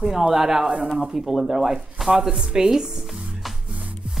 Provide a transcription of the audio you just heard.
Clean all that out. I don't know how people live their life. Closet space.